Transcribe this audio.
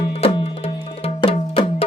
(no speech)